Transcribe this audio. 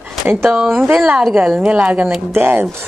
Então, N ben larga-l, N ben larga na